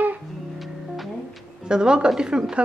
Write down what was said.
So they've all got different